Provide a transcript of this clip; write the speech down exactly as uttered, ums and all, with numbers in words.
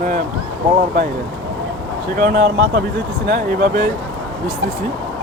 বলার বাইরে। সে কারণে আর মাথা ভিজাইতেছি না, এইভাবেই ভিজতেছি।